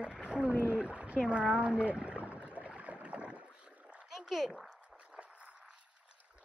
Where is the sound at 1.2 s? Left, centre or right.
Right.